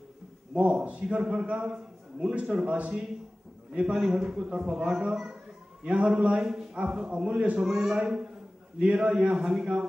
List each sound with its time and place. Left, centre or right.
0.6 s a man's voice: right
5.9 s a man's voice: right
6.3 s a man's voice: centre; by 7.6 s right
7.6 s a man's voice: centre